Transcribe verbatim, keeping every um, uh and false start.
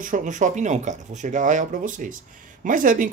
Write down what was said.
no shopping não, cara. Vou chegar a real pra vocês. Mas é bem